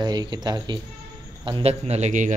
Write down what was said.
है कि ताकि अंदक न लगेगा।